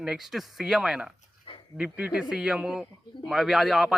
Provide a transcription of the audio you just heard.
Next CM ఆయన, deputy CM అవి అది ఆ.